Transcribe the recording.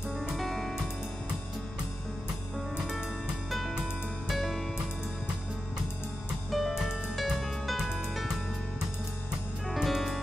(no speech)